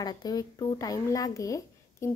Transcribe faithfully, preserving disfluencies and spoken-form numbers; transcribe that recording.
বাড়াতেও একটু টাইম লাগে। কিন্তু।